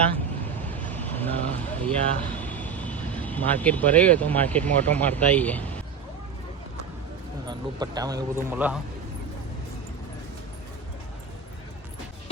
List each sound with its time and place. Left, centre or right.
0.7 s speech: centre
7.4 s a man's voice: centre